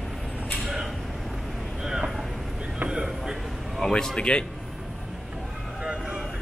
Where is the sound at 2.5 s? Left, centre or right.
Centre.